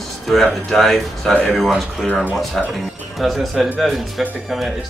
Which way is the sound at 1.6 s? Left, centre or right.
Centre.